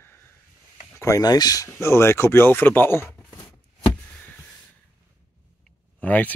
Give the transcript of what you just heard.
Quite nice. Little cubbyhole for the bottle. Right,